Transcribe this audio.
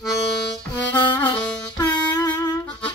(no speech)